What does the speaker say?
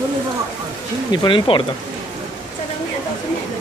Ni por no importa.